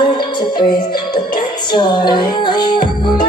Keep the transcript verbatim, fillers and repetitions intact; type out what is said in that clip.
To breathe, but that's alright.